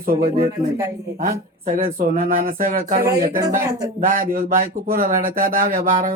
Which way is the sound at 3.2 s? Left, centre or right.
Centre.